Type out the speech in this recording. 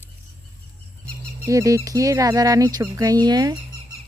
ये देखिए राधा रानी छुप गई हैं।